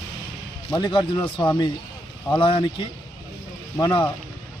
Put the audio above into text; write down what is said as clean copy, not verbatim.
మల్లికార్జున స్వామి ఆలయానికి మన